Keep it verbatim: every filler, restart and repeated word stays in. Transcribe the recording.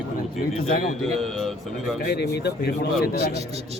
होती. देशाचे संविधान. काय रे, मी इथं.